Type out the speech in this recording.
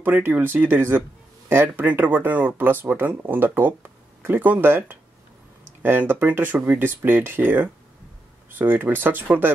Open it, you will see there is a add printer button or plus button on the top. Click on that and the printer should be displayed here. So it will search for the